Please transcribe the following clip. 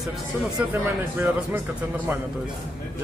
Це, ну, це для мене якби розминка, це нормально. Тобто,